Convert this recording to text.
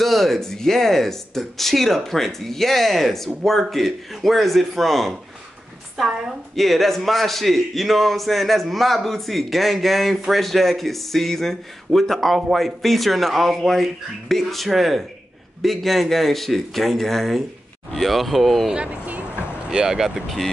Studs, yes. The cheetah print, yes. Work it. Where is it from? Style. Yeah, that's my shit. You know what I'm saying? That's my boutique. Gang, gang, fresh jacket season with the off-white, featuring the off-white. Big trash. Big gang, gang shit. Gang, gang. Yo. You got the key? Yeah, I got the key.